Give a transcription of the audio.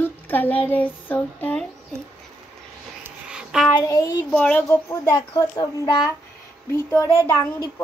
হলুদ কালারের সোয়েটার। আর এই বড় গপু দেখো তোমরা, ভিতরে ডাংরি।